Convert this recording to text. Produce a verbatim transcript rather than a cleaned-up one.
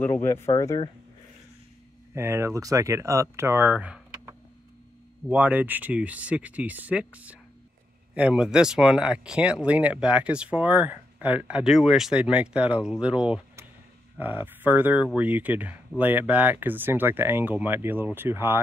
Little bit further, and it looks like it upped our wattage to sixty-six. And with this one, I can't lean it back as far. I, I do wish they'd make that a little uh, further where you could lay it back, because it seems like the angle might be a little too high.